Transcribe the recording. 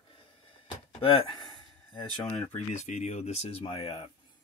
But as shown in a previous video, this is my